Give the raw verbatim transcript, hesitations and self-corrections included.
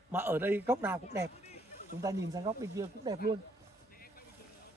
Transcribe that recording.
Mà ở đây góc nào cũng đẹp. Chúng ta nhìn sang góc bên kia cũng đẹp luôn.